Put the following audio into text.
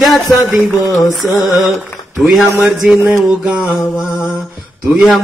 उद्याचा दिवस तुझ्या मर्जीन उगावा, तुझ्या.